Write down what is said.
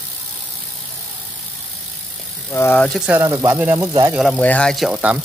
Chiếc xe đang được bán bên em mức giá chỉ có là 12 triệu 800.